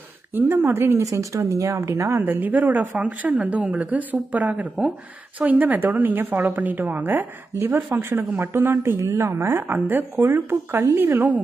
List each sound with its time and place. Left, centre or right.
0.3 s speech: right
1.0 s a woman's voice: right